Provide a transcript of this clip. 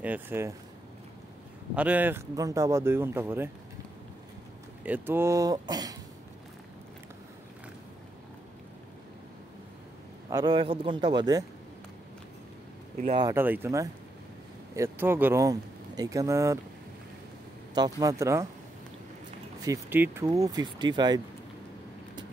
আরো 1 ঘন্টা বা 2 ঘন্টা পরে। এত আরো 1 ঘন্টা বাদে ইলা হাঁটা যাইতো না, এত গরম। এইখানের তাপমাত্রা 52, 55।